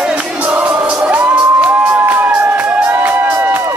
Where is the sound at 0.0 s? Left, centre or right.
Centre.